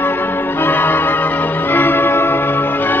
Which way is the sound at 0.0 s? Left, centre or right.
Left.